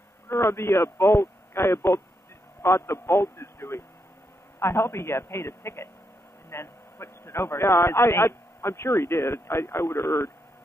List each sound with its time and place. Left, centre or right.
0.3 s a man's voice: left